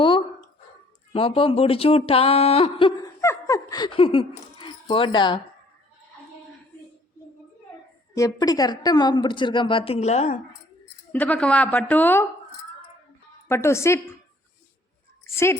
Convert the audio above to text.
மோப்பம் பிடிச்சி விட்டான். போடா, எப்படி கரெக்டாக மோப்பம் பிடிச்சிருக்கான் பார்த்தீங்களா? இந்த பக்கம் வா பட்டு. பட்டு, சிட் சிட்.